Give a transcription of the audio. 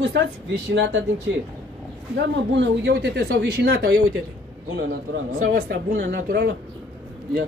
Gustați? Vișinata din ce e? Da, mă, bună, ia uite-te, sau vișinata, ia uite-te. Bună, naturală. Sau asta, bună, naturală. Ia.